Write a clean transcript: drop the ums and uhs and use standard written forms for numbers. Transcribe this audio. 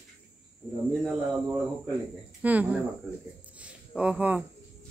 ಅಂದ್ರೆ ಮೀನೆಲ್ಲ ಅದ್ರೊಳಗೆ ಹೋಗ್ಕೊಳ್ಳಿಕ್ಕೆ, ಮನೆ ಮಾಡ್ಕೊಳ್ಳಿಕ್ಕೆ. ಓಹೋ.